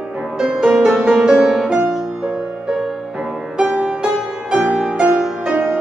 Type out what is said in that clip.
(no speech)